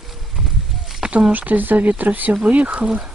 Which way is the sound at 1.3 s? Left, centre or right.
Right.